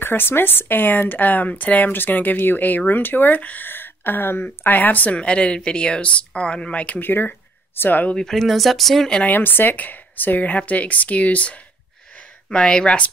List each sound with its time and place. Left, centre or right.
0.0 s a woman's voice: left
5.2 s speech: left
7.0 s speech: left
8.3 s speech: centre
9.2 s a woman's voice: left
12.4 s speech: centre